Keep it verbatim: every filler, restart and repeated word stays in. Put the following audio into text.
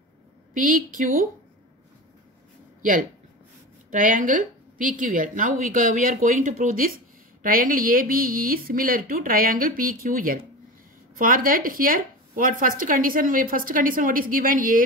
P Q L. Triangle P Q L. Now we go, we are going to prove this triangle A B E is similar to triangle P Q L. For that, here what first condition, first condition what is given? A.